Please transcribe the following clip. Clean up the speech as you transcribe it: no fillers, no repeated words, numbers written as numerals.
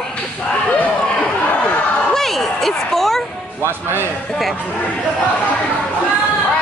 Wait, it's 4? Wash my hands. Okay.